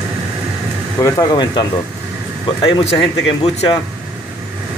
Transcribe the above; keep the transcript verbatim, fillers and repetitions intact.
Lo que estaba comentando, hay mucha gente que embucha.